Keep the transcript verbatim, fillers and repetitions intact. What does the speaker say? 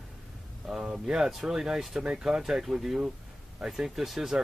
Um, yeah, it's really nice to make contact with you. I think this is our